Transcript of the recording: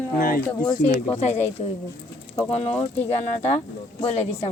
ওকে বলছি কোথায় যাইতে হইব, তখন ও ঠিকানাটা বলে দিছে।